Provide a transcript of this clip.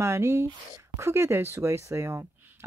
크게 될 수가 있어요.